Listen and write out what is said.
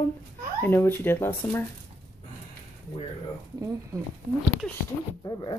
I Know What You Did Last Summer. Weirdo. Mm-hmm. You're such a stupid baby.